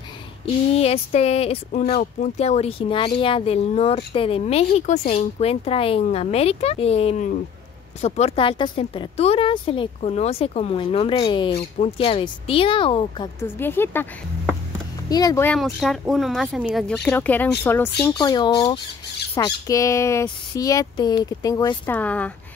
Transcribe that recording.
Y este es una opuntia originaria del norte de México, se encuentra en América. Soporta altas temperaturas, se le conoce como el nombre de opuntia vestida o cactus viejita. Y les voy a mostrar uno más, amigas. Yo creo que eran solo 5, yo saqué 7, que tengo esta.